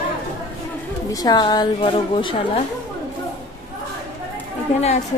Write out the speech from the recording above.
বিশাল বড় গোশালা। এখানে আছে।